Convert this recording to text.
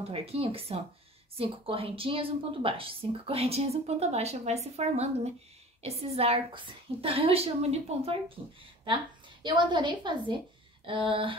Arquinho, que são 5 correntinhas, um ponto baixo, 5 correntinhas, um ponto baixo, vai se formando, né, esses arcos. Então, eu chamo de ponto arquinho, tá? Eu adorei fazer.